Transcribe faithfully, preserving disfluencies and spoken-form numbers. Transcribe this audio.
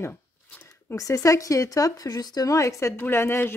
Donc c'est ça qui est top justement avec cette boule à neige.